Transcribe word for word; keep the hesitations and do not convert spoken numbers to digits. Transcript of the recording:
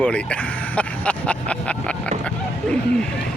പൊളി.